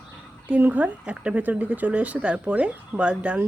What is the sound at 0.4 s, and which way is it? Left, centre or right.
A woman's voice, right.